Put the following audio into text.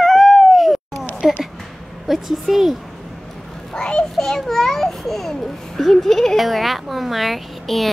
What you see? I see roses. You did. We're at Walmart.